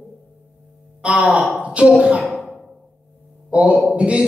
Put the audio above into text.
choke her or begin.